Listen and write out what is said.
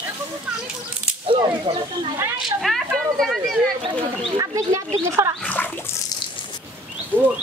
আর দেখলে সরা।